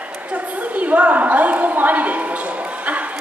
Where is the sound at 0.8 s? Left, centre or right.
Right.